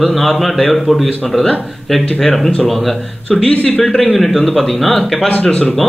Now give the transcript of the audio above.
நார்மலாக டயோட் போட்டு யூஸ் பண்ணுறத ரெக்டிஃபையர் அப்படின்னு சொல்லுவாங்க. So DC filtering unit வந்து பார்த்தீங்கன்னா கெப்பாசிட்டர்ஸ் இருக்கும்.